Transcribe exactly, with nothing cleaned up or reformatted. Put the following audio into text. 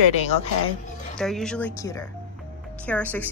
Okay, they're usually cuter. K R sixty.